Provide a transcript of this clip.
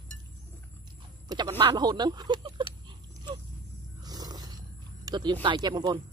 ក៏ចាប់បានរហូតហ្នឹងទៅយើងស្ទាយចេះបងប្អូន។